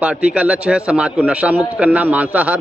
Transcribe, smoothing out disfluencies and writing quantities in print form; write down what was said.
Party का लक्ष्य है समाज को नशा मुक्त करना, मांसाहार।